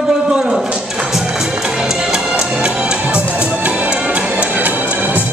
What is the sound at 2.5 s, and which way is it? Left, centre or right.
Music, centre.